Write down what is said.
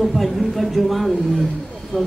Pagliuca Giovanni.